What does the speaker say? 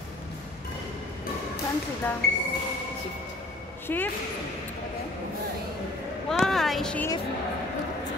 Saan sila? Shift? Why, shift?